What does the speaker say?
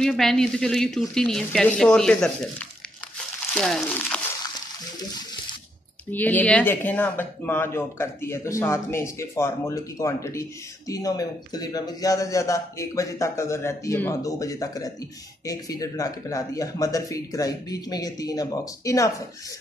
ये पहनी है तो चलो ये टूटती नहीं है, प्यारी 100 रुपये दर्जन। ये भी देखें ना, माँ जॉब करती है तो साथ में इसके फार्मूले की क्वांटिटी तीनों में मुख्तलिफ है। ज़्यादा से ज़्यादा 1 बजे तक अगर रहती है, वहाँ 2 बजे तक रहती है। एक फीडर बना के पिला दिया, मदर फीड कराई, बीच में ये 3 है बॉक्स, इनफ है।